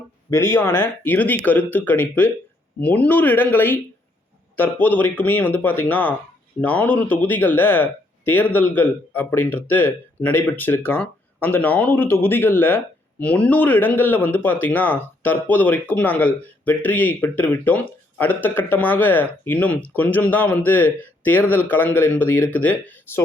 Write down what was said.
வெளியான இறுதி கருத்து கணிப்பு 300 இடங்களை தற்போது வரைக்குமே வந்து பார்த்திங்கன்னா 400 தொகுதிகளில் தேர்தல்கள் அப்படின்றது நடைபெற்றிருக்கான். அந்த 400 தொகுதிகளில் 300 இடங்களில் வந்து பார்த்திங்கன்னா தற்போது வரைக்கும் நாங்கள் வெற்றியை பெற்றுவிட்டோம். அடுத்த கட்டமாக இன்னும் கொஞ்சம் தான் வந்து தேர்தல் களங்கள் என்பது இருக்குது. ஸோ.